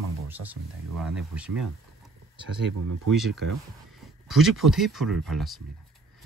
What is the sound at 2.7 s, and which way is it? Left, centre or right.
Speech, right.